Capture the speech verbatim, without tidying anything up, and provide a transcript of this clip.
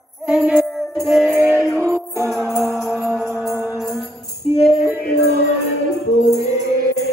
En este lugar siento el poder.